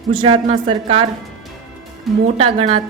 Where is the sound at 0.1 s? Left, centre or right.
Right.